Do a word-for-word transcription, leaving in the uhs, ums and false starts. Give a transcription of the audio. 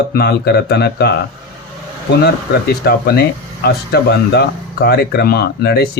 ನಾಲ್ಕರ ತನಕ ಪುನರ್ ಪ್ರತಿಷ್ಠಾಪನೆ ಅಷ್ಟಬಂಧ ಕಾರ್ಯಕ್ರಮ ನಡೆಸಿ.